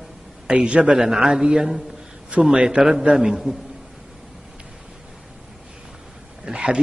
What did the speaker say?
أي جبلا عاليا، ثم يتردى منه. الحديث.